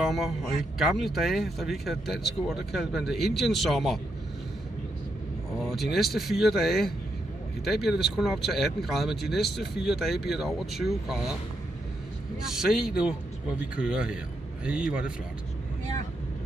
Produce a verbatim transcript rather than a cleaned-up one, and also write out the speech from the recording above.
Sommer, og i gamle dage, da vi ikke havde dansk ord, der kaldte man det Indian sommer. Og de næste fire dage, i dag bliver det vist kun op til atten grader, men de næste fire dage bliver det over tyve grader. Se nu, hvor vi kører her. Ej, hvor er det flot. Ja.